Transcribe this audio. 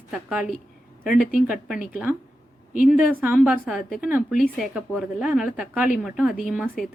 தக்காளி ரெண்டுத்தையும் கட் பண்ணிக்கலாம். இந்த சாம்பார் சாதத்துக்கு நான் புளி சேர்க்க போகிறதில்ல, அதனால் தக்காளி மட்டும் அதிகமாக சேர்த்து.